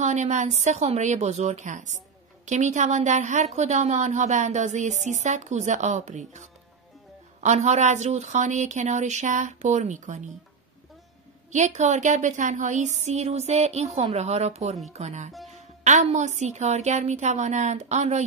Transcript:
من 3 خمره بزرگ هست که می‌توان در هر کدام آن‌ها به اندازه 300 کوزه آب ریخت. آن‌ها را از رودخانه کنار شهر پر می‌کنی. یک کارگر به تنهایی 30 روزه این خمره‌ها را پر می‌کند، اما 30 کارگر می‌توانند آن را.